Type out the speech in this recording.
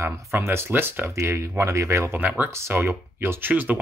from this list of the one of the available networks. So you'll choose the